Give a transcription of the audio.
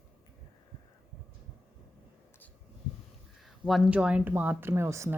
One joint మాత్రమే వస్తుంది.